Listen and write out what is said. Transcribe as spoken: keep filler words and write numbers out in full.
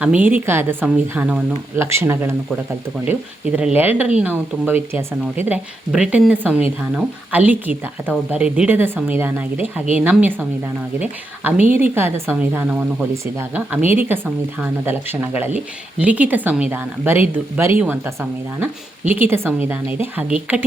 ಅಮೇರಿಕಾದ ಸಂವಿಧಾನವನ್ನು ಲಕ್ಷಣಗಳನ್ನು ಕೂಡ ಕಲಿತುಕೊಂಡೆವು. ಇದರಲ್ಲಿ ಎರಡರಲ್ಲಿ ನಾವು ತುಂಬ ವ್ಯತ್ಯಾಸ ನೋಡಿದರೆ, ಬ್ರಿಟನ್ನ ಸಂವಿಧಾನವು ಅಲಿಖಿತ ಅಥವಾ ಬರೆದಿಡದ ಸಂವಿಧಾನ ಆಗಿದೆ, ಹಾಗೆಯೇ ನಮ್ಯ ಸಂವಿಧಾನವಾಗಿದೆ. ಅಮೇರಿಕಾದ ಸಂವಿಧಾನವನ್ನು ಹೋಲಿಸಿದಾಗ ಅಮೇರಿಕ ಸಂವಿಧಾನದ ಲಕ್ಷಣಗಳಲ್ಲಿ ಲಿಖಿತ ಸಂವಿಧಾನ, ಬರೆದು ಬರೆಯುವಂಥ ಸಂವಿಧಾನ, ಲಿಖಿತ ಸಂವಿಧಾನ ಇದೆ. ಹಾಗೆ ಕಠಿಣ.